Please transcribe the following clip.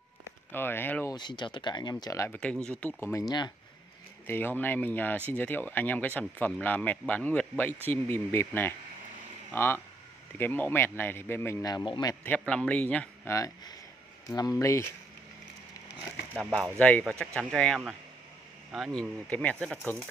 Rồi, hello, xin chào tất cả anh em trở lại với kênh YouTube của mình nhá. Thì hôm nay mình xin giới thiệu anh em cái sản phẩm là mẹt bán nguyệt bẫy chim bìm bịp này. Đó. Thì cái mẫu mẹt này thì bên mình là mẫu mẹt thép 5 ly nhá. Đấy, 5 ly. Đảm bảo dày và chắc chắn cho em này. Đó, nhìn cái mẹt rất là cứng.